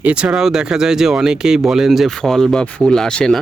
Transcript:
এছাড়াও দেখা যায় যে অনেকেই বলেন যে ফল বা ফুল আসে না।